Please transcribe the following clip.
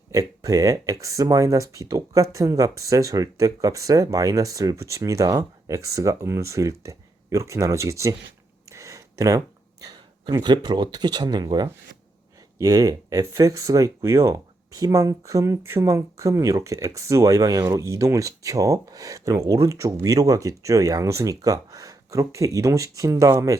F에 x-p 똑같은 값에 절대값에 마이너스를 붙입니다. X가 음수일 때 이렇게 나눠지겠지? 되나요? 그럼 그래프를 어떻게 찾는 거야? 얘 fx가 있고요. P만큼 Q만큼 이렇게 x, y 방향으로 이동을 시켜. 그러면 오른쪽 위로 가겠죠. 양수니까. 그렇게 이동시킨 다음에.